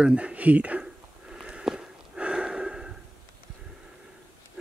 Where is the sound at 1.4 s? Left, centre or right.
Centre.